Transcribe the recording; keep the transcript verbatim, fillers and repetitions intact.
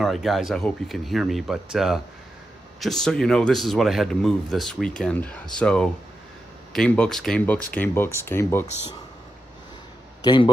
All right, guys, I hope you can hear me, but uh, just so you know, this is what I had to move this weekend. So game books, game books, game books, game books, game books.